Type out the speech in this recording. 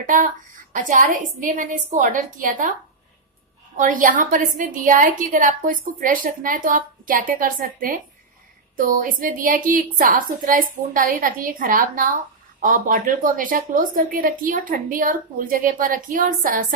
अचार है, इसलिए मैंने इसको ऑर्डर किया था। और यहाँ पर इसमें दिया है कि अगर आपको इसको फ्रेश रखना है तो आप क्या क्या कर सकते हैं। तो इसमें दिया है कि एक साफ सुथरा स्पून डालिए ताकि ये खराब ना हो, और बॉटल को हमेशा क्लोज करके रखिए और ठंडी और कूल जगह पर रखिए और।